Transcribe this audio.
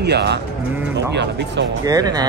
Giờ. Ừ, 4 giờ là big show. Ghế đây nè.